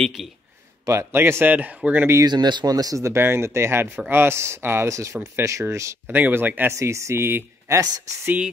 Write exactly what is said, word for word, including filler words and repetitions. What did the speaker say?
Leaky. But like I said, we're gonna be using this one. This is the bearing that they had for us. Uh, this is from Fisher's. I think it was like S E C, S C.